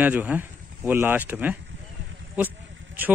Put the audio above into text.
जो है वो लास्ट में उस।